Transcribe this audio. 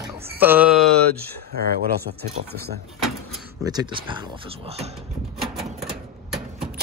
Fudge. All right, what else do I have to take off this thing? Let me take this panel off as well.